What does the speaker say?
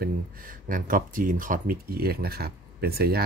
เป็นงานก๊อปจีนคอสมิด EX นะครับ เป็นเซย่า